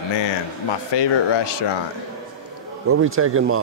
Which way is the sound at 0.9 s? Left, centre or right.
Left.